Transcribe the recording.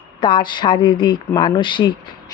তার শারীরিক, মানসিক।